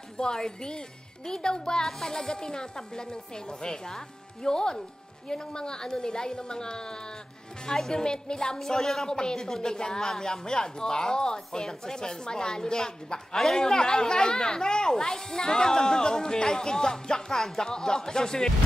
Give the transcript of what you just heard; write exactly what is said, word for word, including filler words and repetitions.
Barbie. Di daw ba talaga tinatablan ng selos si Correct. Jack? Yun. Yun ang mga ano nila, yun ang mga argument nila, yun ang mga So, yan ang komento pagdidibetan nila. mamaya-maya, di ba? Oo, Kung siyempre, mas nagsiselos mo, hindi, malalim pa. di ba? Ngayon Ay, ayun na, na, right na, now! Right now! Diba, nandun na rin okay. tayo kay Jack Jack, ha? Jack, Jack, Jack. So,